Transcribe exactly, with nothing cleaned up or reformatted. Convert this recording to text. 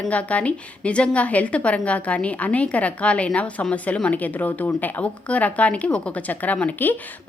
కానీ నిజంగా హెల్త్ పరంగా కానీ అనేక రకాలైన సమస్యలు మనకి ఎదురవుతూ ఉంటాయి. ఒక్కొక్క రకానికి ఒక్కొక్క చక్ర మనకి.